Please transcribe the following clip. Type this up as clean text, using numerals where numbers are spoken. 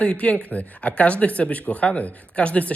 I piękny, a każdy chce być kochany, każdy chce.